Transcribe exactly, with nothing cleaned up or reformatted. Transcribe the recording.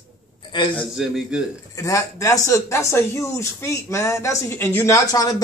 As, As Jimmy Good. That that's a that's a huge feat, man. That's a, and you're not trying to.